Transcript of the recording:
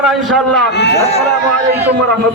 ইনশাআল্লাহ। আসসালামু আলাইকুম ওয়া।